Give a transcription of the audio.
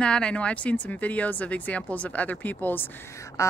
That. I know I've seen some videos of examples of other people's